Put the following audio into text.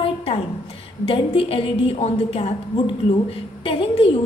Time. Then the LED on the cap would glow, telling the